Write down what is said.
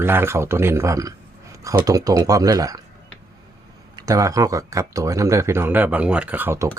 ล่างเข้าตัวเน้นพร้อม เข้าตรงๆ พร้อมเลยล่ะ แต่ว่าเฮาก็กลับตัวไว้นำเด้อพี่น้องเด้อ บางงวดก็เข้าตัว